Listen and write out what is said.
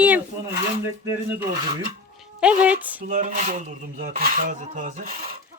Ondan sonra yemleklerini doldurayım. Evet. Sularını doldurdum zaten taze taze.